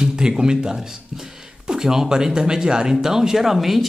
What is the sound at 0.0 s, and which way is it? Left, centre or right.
Speech, centre.